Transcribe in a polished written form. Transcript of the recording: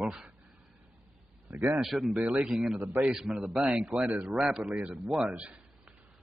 Wolf. The gas shouldn't be leaking into the basement of the bank quite as rapidly as it was.